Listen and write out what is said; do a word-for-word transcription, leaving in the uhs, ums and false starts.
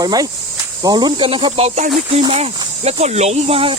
ไหม รอลุ้นกันนะครับเบาใต้ไม่เคยมา แล้วก็หลงมา